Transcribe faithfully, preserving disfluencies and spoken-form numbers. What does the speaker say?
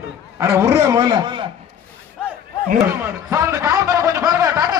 அட உர்றா முதல்ல. மூணு. சார், இந்த காவல்துறை கொஞ்சம் பாருங்க. டாடா.